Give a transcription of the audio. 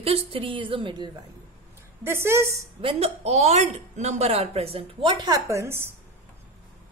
Because 3 is the middle value. This is when the odd number are present. What happens?